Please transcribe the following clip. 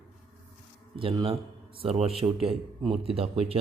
ज्यांना सर्वात शेवटी मूर्ती दाखवायची.